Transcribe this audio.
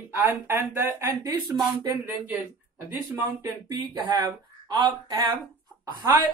And this mountain ranges, this mountain peak have high.